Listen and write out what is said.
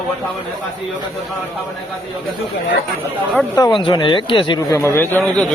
58 81 યોગેશ્વર 58 81 યોગેશ્વર. 5881 રૂપિયામાં વેચાણું છે.